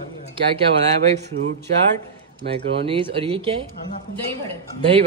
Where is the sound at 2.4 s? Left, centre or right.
Centre.